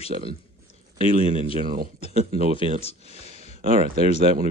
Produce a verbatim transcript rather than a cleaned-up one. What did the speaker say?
Seven. Alien in general. No offense. All right, there's that one.